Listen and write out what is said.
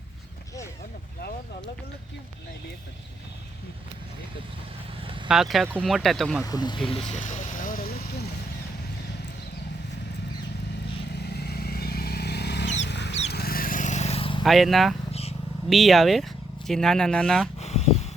આખે આખું મોટા તમાકુનું ફિલ્ડ છે. આ એના બી આવે, જે નાના નાના.